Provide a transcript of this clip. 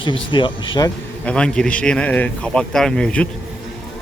Otobüsü de yapmışlar. Hemen girişte yine kabaklar mevcut.